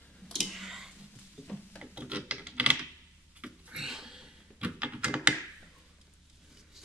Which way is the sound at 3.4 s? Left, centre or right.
Centre.